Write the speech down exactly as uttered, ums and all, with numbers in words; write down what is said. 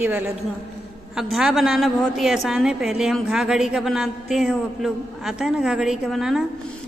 ये वाला धुआं। अब धा बनाना बहुत ही आसान है। पहले हम घा घड़ी का बनाते हैं, आप लोग आता है ना घा घड़ी का बनाना।